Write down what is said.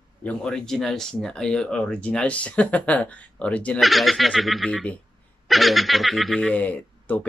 Yung originals niya, ay originals, original price niya 7 KD. Ngayon 4 KD.